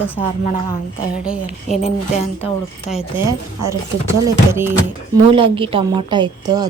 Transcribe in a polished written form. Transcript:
ಸಾರು ಮಾಡೋಣ ಅಂತ ಹೇಳಿ ಏನೇನಿದೆ ಅಂತ ಹುಡುಕ್ತಾ ಇದ್ದೆ. ಆದರೆ ಫ್ರಿಜ್ಜಲ್ಲಿ ಬರೀ ಮೂಲಂಗಿ, ಟೊಮೊಟೊ ಇತ್ತು.